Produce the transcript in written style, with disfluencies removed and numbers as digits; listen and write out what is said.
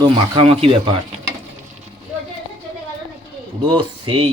পুরো মাখামাখি ব্যাপার, পুরো সেই।